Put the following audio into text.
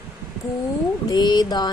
कूड़ेदान।